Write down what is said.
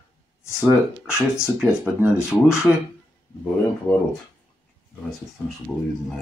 С6, С5 поднялись выше, добавляем поворот. Давайте вот чтобы было видно.